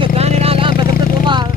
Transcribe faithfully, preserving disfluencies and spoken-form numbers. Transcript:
الثاني الآن الآن بتمتد والله.